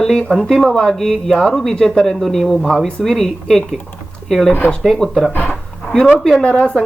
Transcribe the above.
ಅಲ್ಲಿ ಅಂತಿಮವಾಗಿ ಯಾರು ವಿಜೇತರೆಂದು ನೀವು ಭಾವಿಸುವಿರಿ? ಏಕೆ? ಏಳನೇ ಪ್ರಶ್ನೆ ಉತ್ತರ. ಯುರೋಪಿಯನ್ನರ.